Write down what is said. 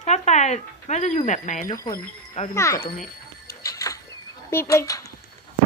ถ้าตายไม่จะอยู่แบบไหนทุกคน เราจะมาเกิดตรงนี้ ปิดไป